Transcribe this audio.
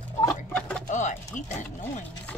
Over here. Oh, I hate that noise.